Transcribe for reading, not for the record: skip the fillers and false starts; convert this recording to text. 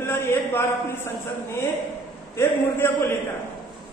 एक बार अपनी संसद में एक मुर्गे को लेकर।